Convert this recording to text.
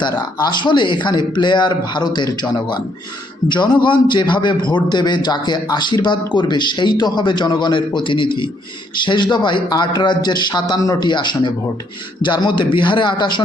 তারা। আসলে এখানে প্লেয়ার ভারতের জনগণ। জনগণ যেভাবে ভোট দেবে, যাকে আশীর্বাদ করবে, সেই তো হবে জনগণের প্রতিনিধি। শেষ দফায় 8 রাজ্যের 57টি আসনে ভোট, যার মধ্যে বিহারে 8 আসন।